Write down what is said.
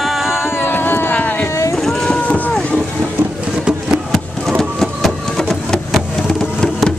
Hi.